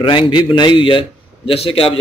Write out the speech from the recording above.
Drawing भी बनाई हुई है। जैसे कि आप।